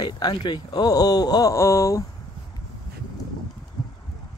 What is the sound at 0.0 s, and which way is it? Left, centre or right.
Speech, left.